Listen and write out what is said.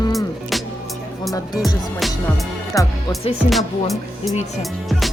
Вона дуже смачна. Так, оце сінабон, дивіться.